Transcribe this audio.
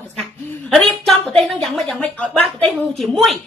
ស្ងាត់រៀបចំប្រទេសហ្នឹងយ៉ាងម៉េចយ៉ាងម៉េចឲ្យបានប្រទេសនោះជាមួយ។